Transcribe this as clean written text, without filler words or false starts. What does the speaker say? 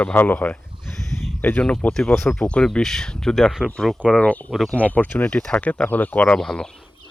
ভালো হয়। এই জন্য প্রতি বছর পুকুরে বিষ যদি আসলে প্রয়োগ করার ওরকম অপরচুনিটি থাকে তাহলে করা ভালো।